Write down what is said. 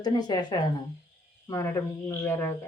ശേഷമാണ് മോനേട്ടൻ വേറെ.